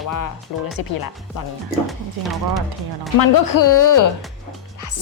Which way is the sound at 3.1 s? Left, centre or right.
Left.